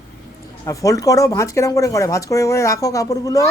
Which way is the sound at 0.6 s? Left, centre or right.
Centre.